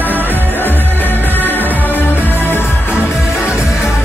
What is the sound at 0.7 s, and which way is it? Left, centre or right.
Music, left.